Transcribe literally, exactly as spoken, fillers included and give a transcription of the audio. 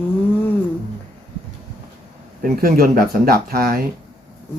ม เป็นเครื่องยนต์แบบสันดาปท้าย